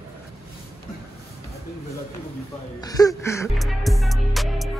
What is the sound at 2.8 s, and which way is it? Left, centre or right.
Music, centre.